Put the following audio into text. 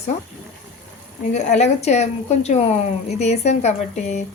ఇది అలాగే కొంచెం ఇది వేసాం కాబట్టి.